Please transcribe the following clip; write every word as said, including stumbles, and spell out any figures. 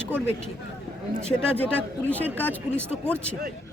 করবে ঠিক, সেটা যেটা পুলিশের কাজ পুলিশ তো করছে।